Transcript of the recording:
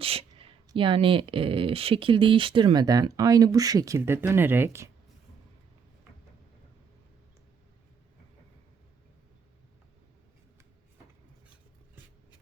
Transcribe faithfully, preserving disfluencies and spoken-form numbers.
Yani e, şekil değiştirmeden aynı bu şekilde dönerek.